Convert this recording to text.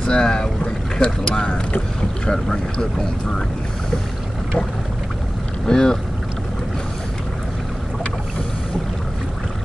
Side, we're going to cut the line, try to bring a hook on through. Yep.